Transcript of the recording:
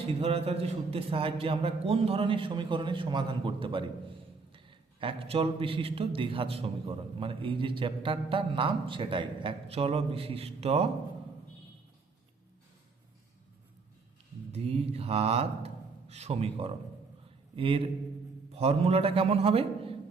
শ্রীধরাচার্য সূত্রের সাহায্যে আমরা কোন ধরনের সমীকরণের সমাধান করতে পারি? একচল বিশিষ্ট দ্বিঘাত সমীকরণ। মানে এই যে চ্যাপ্টারটার নাম সেটাই, একচল বিশিষ্ট দ্বিঘাত সমীকরণ। এর ফর্মুলাটা কেমন হবে?